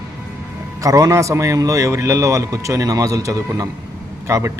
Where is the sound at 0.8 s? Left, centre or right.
Right.